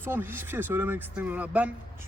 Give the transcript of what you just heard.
Son hiçbir şey söylemek istemiyorum abi. Ben